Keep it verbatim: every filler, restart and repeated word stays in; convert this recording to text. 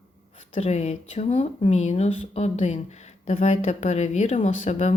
В третьому мінус один. Давайте перевіримо себе.